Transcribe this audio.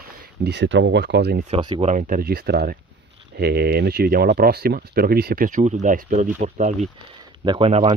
Quindi se trovo qualcosa inizierò sicuramente a registrare. E noi ci vediamo alla prossima, spero che vi sia piaciuto, dai, spero di portarvi da qua in avanti.